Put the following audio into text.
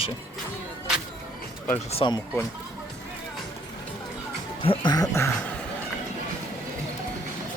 Так же само коні.